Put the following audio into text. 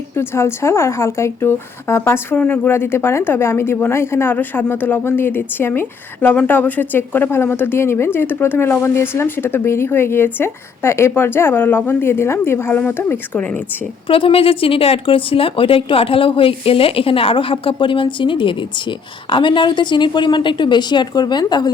একটু ঝাল ঝাল আর হালকা একটু পাঁচফোড়নের গুঁড়া দিতে পারেন, তবে আমি দিব না। এখানে আরও স্বাদ মতো লবণ দিয়ে দিচ্ছি আমি। লবণটা অবশ্যই চেক করে ভালো মতো দিয়ে নেবেন, যেহেতু প্রথমে লবণ দিয়েছিলাম সেটা তো বেরি হয়ে গিয়েছে, তাই এই পর্যায়ে আবারও লবণ দিয়ে দিলাম, দিয়ে ভালো মতো মিক্স করে নিচ্ছি। প্রথমে যে চিনিটা অ্যাড করেছিলাম ওইটা একটু আঠালো হয়ে এলে এখানে আরও হাফ কাপ পরিমাণ চিনি দিয়ে দিচ্ছি। আমের নাড়ুতে চিনির পরিমাণটা একটু বেশি অ্যাড করবেন, তাহলে।